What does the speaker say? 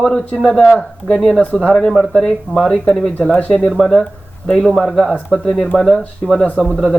ಅವರು ಚಿನ್ನದ ಗಣಿಯನ್ನು ಸುಧಾರಣೆ ಮಾಡ್ತಾರೆ. ಮಾರಿಕಣಿವೆ ಜಲಾಶಯ ನಿರ್ಮಾಣ, ರೈಲು ಮಾರ್ಗ, ಆಸ್ಪತ್ರೆ ನಿರ್ಮಾಣ, ಶಿವನ ಸಮುದ್ರದ.